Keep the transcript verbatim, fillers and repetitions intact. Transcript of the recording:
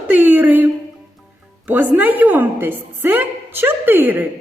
Чотири. Познайомтесь, це чотири.